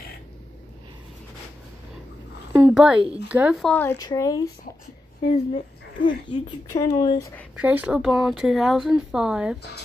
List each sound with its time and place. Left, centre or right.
2.5 s speech: centre
6.0 s speech: centre
7.5 s speech: centre